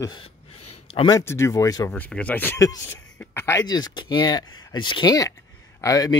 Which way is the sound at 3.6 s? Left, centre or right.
Left.